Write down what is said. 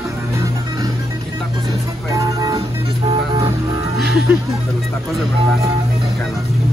Aquí tacos el súper, disfrutando de los tacos de verdad mexicanos.